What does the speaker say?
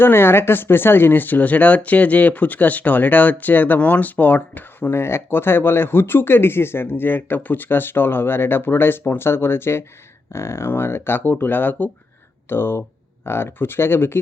আর একটা স্পেশাল জিনিস ছিল, সেটা হচ্ছে যে ফুচকা স্টল। এটা হচ্ছে একদম অন স্পট, মানে এক কথায় বলে হুচুকে ডিসিশন যে একটা ফুচকা স্টল হবে। আর এটা পুরোটাই স্পন্সার করেছে আমার কাকু, টুলা কাকু। তো আর ফুচকাকে বিক্রি।